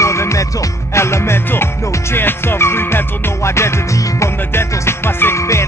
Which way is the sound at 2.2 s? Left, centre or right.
Left.